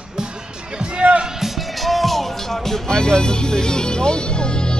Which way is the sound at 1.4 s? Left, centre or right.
Centre.